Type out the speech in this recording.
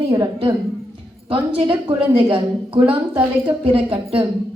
உயரட்டும். கொஞ்சிடு குழந்தைகள் குலம் தழைக்க பிறக்கட்டும்.